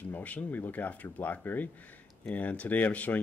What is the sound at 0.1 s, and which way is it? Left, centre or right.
Speech, left.